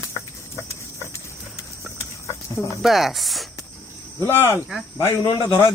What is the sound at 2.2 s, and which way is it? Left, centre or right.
Livestock, left.